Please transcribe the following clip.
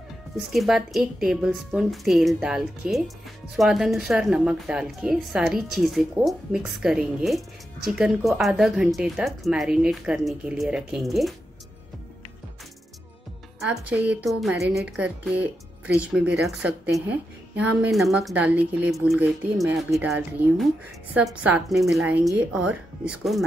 उसके बाद 1 टेबलस्पून तेल डाल के स्वाद अनुसार नमक डाल के सारी चीज़ें को मिक्स करेंगे। चिकन को आधा घंटे तक मैरिनेट करने के लिए रखेंगे। आप चाहिए तो मैरिनेट करके फ्रिज में भी रख सकते हैं। यहाँ मैं नमक डालने के लिए भूल गई थी, मैं अभी डाल रही हूँ। सब साथ में मिलाएंगे और इसको।